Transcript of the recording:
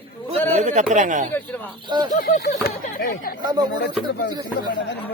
எது கத்துறாங்க? ஆமா, சின்ன பையன்.